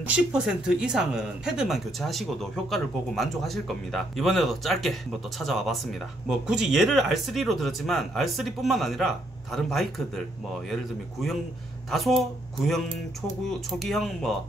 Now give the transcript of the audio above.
60% 이상은 패드만 교체하시고도 효과를 보고 만족하실 겁니다. 이번에도 짧게 한번 또 찾아와 봤습니다. 뭐 굳이 얘를 R3로 들었지만 R3뿐만 아니라 다른 바이크들, 뭐 예를 들면 구형, 다소 구형, 초기형, 뭐.